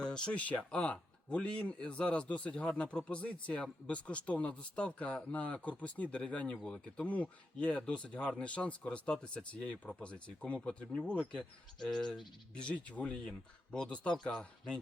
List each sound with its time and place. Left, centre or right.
0.0 s speech: centre